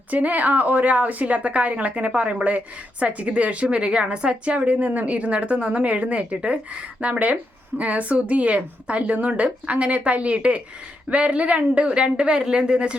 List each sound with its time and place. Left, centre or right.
0.1 s a woman's voice: right